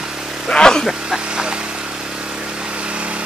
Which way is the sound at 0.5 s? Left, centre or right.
Centre.